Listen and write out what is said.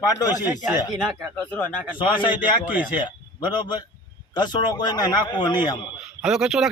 પાડોશી છે. સોસાયટી આખી છે, બરોબર. કચરો કોઈને નાખવો નહીં આમાં. હવે કચરો.